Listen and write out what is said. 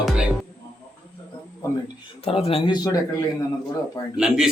1 minute. తర్వాత నందీశ్వరుడు ఎక్కడ లేని అన్నది కూడా పాయింట్. నంది.